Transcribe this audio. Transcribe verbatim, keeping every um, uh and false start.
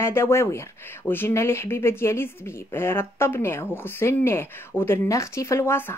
دواوير، وجينا لي حبيبه ديالي الزبيب رطبناه وغسلناه ودرنا أختي في الوسط.